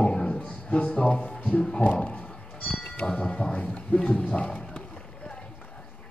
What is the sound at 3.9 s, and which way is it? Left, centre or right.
Horse, centre.